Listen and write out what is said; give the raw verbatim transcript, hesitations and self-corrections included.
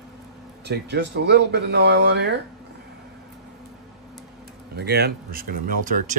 Take just a little bit of nylon here. And again, we're just gonna melt our tip.